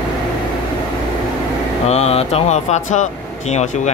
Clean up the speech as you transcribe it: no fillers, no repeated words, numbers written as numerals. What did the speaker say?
彰化发车，经由修改。